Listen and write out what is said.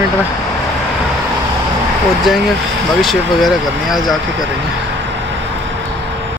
Minute में पहुँच जाएंगे। बाकी शेव वगैरह करनी है, आज जाके करेंगे।